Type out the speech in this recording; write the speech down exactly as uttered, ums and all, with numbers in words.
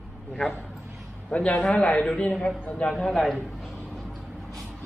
นี่ครับ สัญญาณห้าไหลดูนี่นะครับ สัญญาณห้าไหล